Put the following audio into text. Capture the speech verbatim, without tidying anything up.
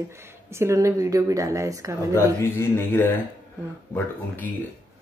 इसीलिए उन्होंने वीडियो भी डाला है इसका। मैंने राजवीर जी नहीं रहे, बट उनकी।